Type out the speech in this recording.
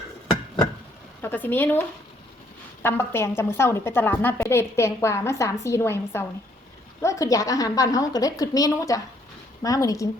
แล้วก็สิเมนู ตำบักแตงจ้ะมื้อเช้านี่ไปตลาดนัดไปได้แตงกวามา3-4หน่วยมื้อเช้านี่ เลยคิดอยากอาหารบ้านเฮาก็เลยคิดเมนูจ้ะ มามื้อนี้กิน